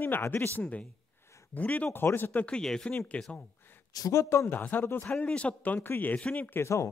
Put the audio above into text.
아들이신데 무리도 걸으셨던 그 예수님께서, 죽었던 나사로도 살리셨던 그 예수님께서